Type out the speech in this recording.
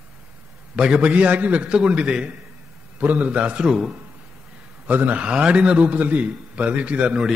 ಬಗೆ ಬಗೆಯಾಗಿ ವ್ಯಕ್ತಗೊಂಡಿದೆ. ಪುರಂದರದಾಸರು ಅದನ್ನು ಹಾಡಿನ ರೂಪದಲ್ಲಿ ಬರೆದಿಟ್ಟಿದ್ದಾರೆ ನೋಡಿ.